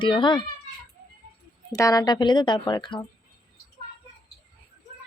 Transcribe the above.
দিও, হ্যাঁ, দানাটা ফেলে দিও, তারপরে খাও।